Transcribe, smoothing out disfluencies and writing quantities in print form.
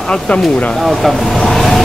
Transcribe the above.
Altamura. Altamura.